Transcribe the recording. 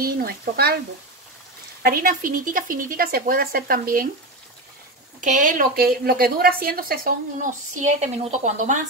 Y nuestro caldo. Harina finitica, finitica se puede hacer también, que lo que dura haciéndose son unos 7 minutos cuando más.